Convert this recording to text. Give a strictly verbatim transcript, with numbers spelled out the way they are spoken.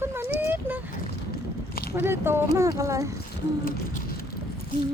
ขึ้นมานิดนะ ไม่ได้โตมากอะไรอืม